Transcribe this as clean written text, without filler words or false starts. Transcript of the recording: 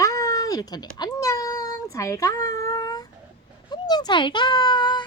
이렇게 하네. 안녕, 잘 가. 안녕, 잘 가.